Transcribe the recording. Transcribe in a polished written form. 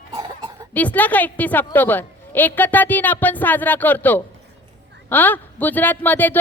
दिसला का 31 ऑक्टोबर? एकता दिन आपण साजरा करतो. हा, गुजरातमध्ये जो.